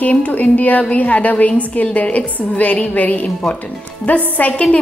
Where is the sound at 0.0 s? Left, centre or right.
Left.